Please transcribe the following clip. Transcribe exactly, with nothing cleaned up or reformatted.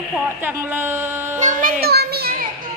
เพราะจังเลย เป็นตัวเมียหรือตัว